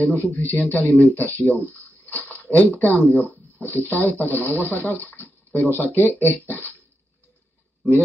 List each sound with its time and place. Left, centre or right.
0.0 s a man's voice: left
2.2 s a sound: left
2.8 s a man's voice: left